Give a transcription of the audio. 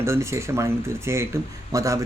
കണ്ടതിന് ശേഷമാണെങ്കിൽ തീർച്ചയായിട്ടും മാതാപിതാ.